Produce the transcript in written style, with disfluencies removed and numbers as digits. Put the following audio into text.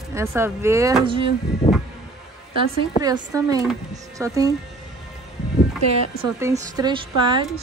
Essa verde tá sem preço também. Só tem esses três pares.